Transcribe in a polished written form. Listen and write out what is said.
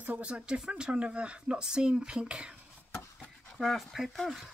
I thought was different. I've not seen pink graph paper.